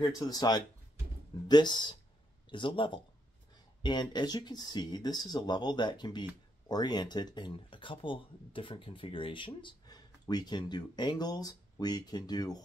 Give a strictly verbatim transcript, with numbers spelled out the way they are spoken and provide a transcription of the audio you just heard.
Here to the side, this is a level. And as you can see, this is a level that can be oriented in a couple different configurations. We can do angles, we can do